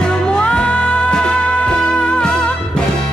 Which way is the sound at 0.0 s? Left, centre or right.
Left.